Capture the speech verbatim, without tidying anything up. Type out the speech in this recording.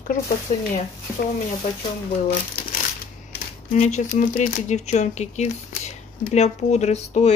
Скажу по цене, что у меня почем было. У меня сейчас, смотрите, девчонки, кисть для пудры стоит.